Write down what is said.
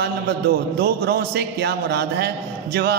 Number 2, दो गिरोहों से क्या मुराद है? जवाब।